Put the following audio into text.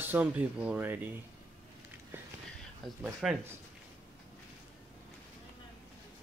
Some people already as my friends.